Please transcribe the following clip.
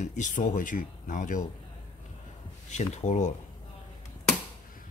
一缩回去，然后就线脱落了。